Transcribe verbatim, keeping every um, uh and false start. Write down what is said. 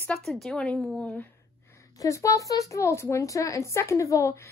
Stuff to do anymore. Because, well, first of all, it's winter, and second of all,